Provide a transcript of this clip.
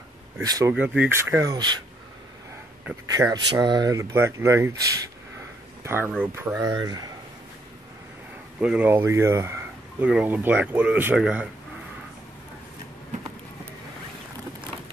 They still got the Excals. Got the Cat's Eye, the Black Knights, Pyro Pride. Look at all the Black Widows I got.